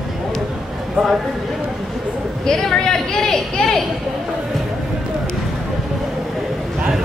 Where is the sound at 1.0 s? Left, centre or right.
Right.